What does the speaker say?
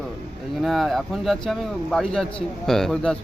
এখানে এখন যাচ্ছি, আমি বাড়ি যাচ্ছি। হ্যাঁ। হরিদাস।